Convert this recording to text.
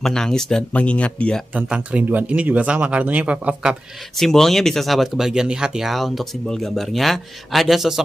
Menangis dan mengingat dia tentang kerinduan. Ini juga sama kartunya Five of Cup. Simbolnya bisa sahabat kebahagiaan lihat ya, untuk simbol gambarnya ada sosok.